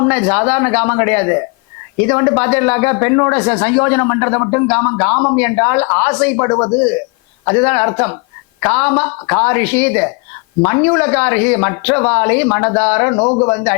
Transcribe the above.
சாதாரண காமம் கிடையாது. இது வந்து பார்த்தீங்கன்னாக்கா பெண்ணோட சங்கோஜனம் பண்றதை மட்டும் காமம். காமம் என்றால் ஆசைப்படுவது, அதுதான் அர்த்தம். காம காரிஷீத் மன்யுல காரிஷி, மற்றவாளை மனதார நோகு வந்து.